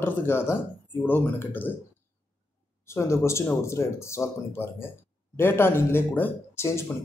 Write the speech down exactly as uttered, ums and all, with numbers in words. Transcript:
பண்ணுறதுக்காக தான் இவ்வளோ மெனக்கெட்டது. ஸோ இந்த கொஸ்டினை ஒருத்தர் எடுத்து சால்வ் பண்ணி பாருங்கள். டேட்டா நீங்களே கூட சேஞ்ச் பண்ணி.